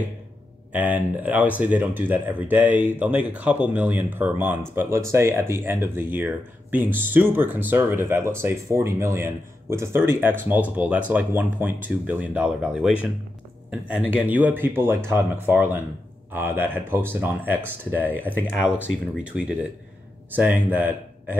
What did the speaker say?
And obviously they don't do that every day. They'll make a couple million per month, but let's say at the end of the year, being super conservative at, let's say, 40 million, with a 30x multiple, that's like $1.2 billion valuation. And again, you have people like Todd McFarlane that had posted on X today. I think Alex even retweeted it, saying that,